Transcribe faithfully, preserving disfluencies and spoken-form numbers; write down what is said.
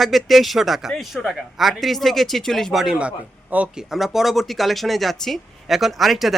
থাকবে তেইশশো টাকা। তেইশশো টাকা। আটত্রিশ থেকে ছেচল্লিশ বডির মাপে। ওকে, আমরা পরবর্তী কালেকশনে যাচ্ছি। এখন আরেকটা।